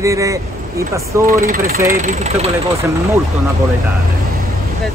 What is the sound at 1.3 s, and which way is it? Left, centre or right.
Speech, right.